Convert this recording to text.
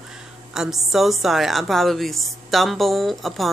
I'm so sorry. I probably stumble upon.